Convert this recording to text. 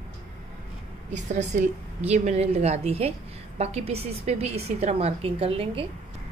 इस तरह से ये मैंने लगा दी है। बाकी पीसेस पे भी इसी तरह मार्किंग कर लेंगे।